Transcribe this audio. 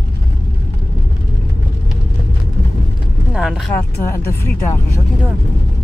Nou, dan gaat de vliegdagen dus ook niet door.